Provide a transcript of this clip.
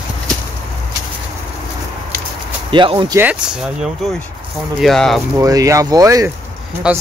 Ja, und jetzt? Ja, hier durch. Ja, jawohl.